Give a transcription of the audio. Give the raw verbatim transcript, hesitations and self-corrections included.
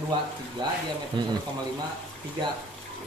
Dua tiga, diameter satu koma lima tiga.